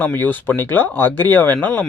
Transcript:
நம்ம யூஸ் பண்ணிக்கலாம். அக்ரியாக வேணாலும் நம்ம.